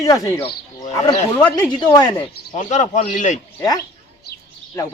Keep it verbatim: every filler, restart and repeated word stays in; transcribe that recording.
જશે હીરો. આપણે ખોલવા જ નહીં જીતો હોય એને. ફોન કરો, ફોન લીલાઈ. હે, એટલે.